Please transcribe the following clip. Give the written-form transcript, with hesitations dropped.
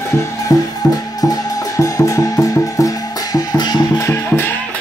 (no speech)